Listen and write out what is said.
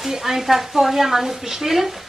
Einen Tag vorher, man muss bestellen.